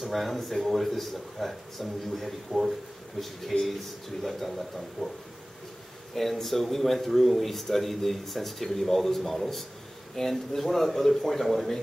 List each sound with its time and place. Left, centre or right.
0.0 s speech: centre
6.1 s speech: centre